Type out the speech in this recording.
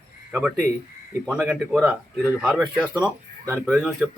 కాబట్టి ఈ పొన్నగంటి కూర ఈరోజు హార్వెస్ట్ చేస్తున్నాం. దాని ప్రయోజనాలు చెప్తున్నాం.